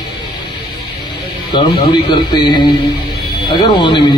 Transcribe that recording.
Term पूरी करते हैं। अगर उन्होंने।